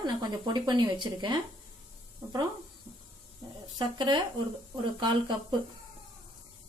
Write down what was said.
நான் கொஞ்சம் பொடி பண்ணி வச்சுருக்கேன். அப்புறம் சர்க்கரை ஒரு 1/4 கப்பு.